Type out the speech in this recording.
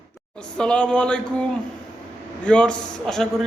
আসসালামু আলাইকুম ভিউয়ার্স, আশা করি।